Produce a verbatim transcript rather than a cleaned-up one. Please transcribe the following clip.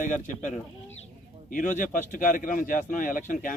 గారు చెప్పారు, ఈరోజే ఫస్ట్ కార్యక్రమం చేస్తున్నాం ఎలక్షన్ క్యాంప్.